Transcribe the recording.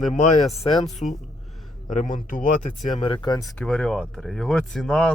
Немає сенсу ремонтувати ці американські варіатори. Його ціна.